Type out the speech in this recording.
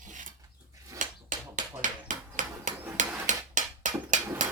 Hŏk kol.